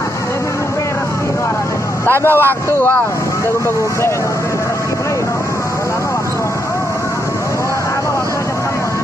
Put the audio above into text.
Tambah waktu, ah. Udah ngumbe-ngumbe.